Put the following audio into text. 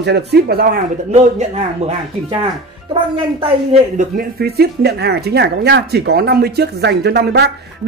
Sẽ được ship và giao hàng về tận nơi, nhận hàng, mở hàng, kiểm tra hàng. Các bác nhanh tay liên hệ được miễn phí ship, nhận hàng chính hàng các bác nhá. Chỉ có 50 chiếc dành cho 50 bác.